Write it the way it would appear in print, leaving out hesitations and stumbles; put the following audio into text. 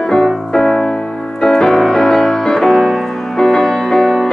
(no speech)